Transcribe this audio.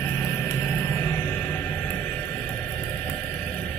(no speech)